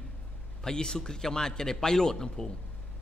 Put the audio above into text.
ພະເຢຊູຄຣິດເຈົ້າມາຈະໄດ້ໄປໂລດນຳພະອົງ.